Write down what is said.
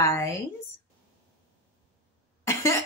Guys.